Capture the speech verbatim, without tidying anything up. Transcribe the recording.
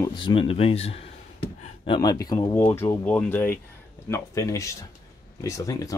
What this is meant to be is that might become a wardrobe one day. It's not finished. At least I think it's not.